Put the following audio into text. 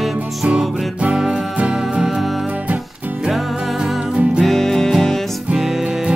Sobre el mar, grandes.